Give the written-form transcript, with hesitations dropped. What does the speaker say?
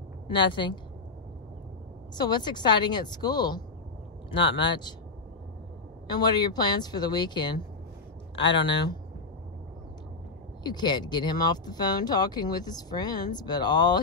Nothing. So what's exciting at school? Not much. And what are your plans for the weekend? I don't know. You can't get him off the phone talking with his friends, but all